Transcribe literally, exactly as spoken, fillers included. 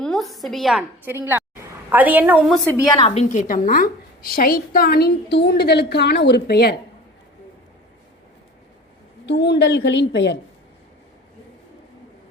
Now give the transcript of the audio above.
உம்மு சிபியான், சரிங்களா? அது என்ன உம்மு சிபியான் அப்படின்னு கேட்டோம்னா, ஷைத்தானின் தூண்டுதலுக்கான ஒரு பெயர், தூண்டல்களின் பெயர்.